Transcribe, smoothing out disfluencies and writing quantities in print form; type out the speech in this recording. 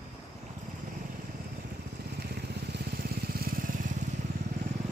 (no speech)